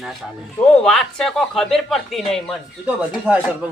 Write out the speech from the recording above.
ના ચાલે. શું વાત છે, કોઈ ખબર પડતી નહીં મન. એ તો બધું થાય સરપંચ.